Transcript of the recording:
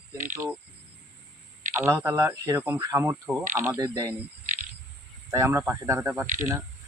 কিন্তু আল্লাহ তাআলা সেরকম সামর্থ্য আমাদের দেয়নি, তাই আমরা পাশে দাঁড়াতে পারছি না।